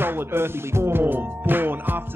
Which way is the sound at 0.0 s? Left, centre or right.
Right.